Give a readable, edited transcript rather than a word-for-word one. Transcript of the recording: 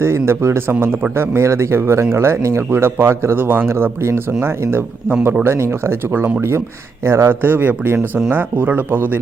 இந்த வீடு சம்பந்தப்பட்ட மேலதிக விவரங்களை நீங்கள் வீடை பார்க்குறது வாங்குறது அப்படின்னு சொன்னால் இந்த நம்பரோட நீங்கள் கதைச்சு கொள்ள முடியும். யாராவது தேவை அப்படின்னு சொன்னால் ஊரளவு பகுதியில்.